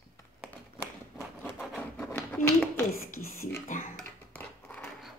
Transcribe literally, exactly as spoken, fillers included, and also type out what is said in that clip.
Y exquisita.